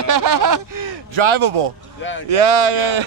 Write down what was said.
Drivable. Yeah.